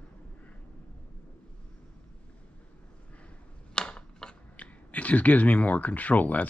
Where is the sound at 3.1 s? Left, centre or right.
Centre.